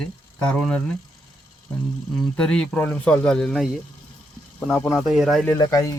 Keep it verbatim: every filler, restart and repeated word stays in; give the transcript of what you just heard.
Car ओनरने, पण तरी problem solve झालेला नाही आहे. पण आपण आता हे राहिलेलं काही.